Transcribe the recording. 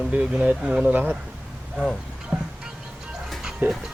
Ginayat mo muna lahat. Oo.